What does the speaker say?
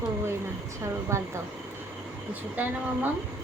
করবোই না, ছাড়ো, বাদ দাও কিছু, তাই না মামা?